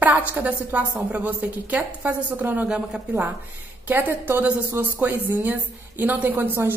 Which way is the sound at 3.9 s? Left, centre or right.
Right.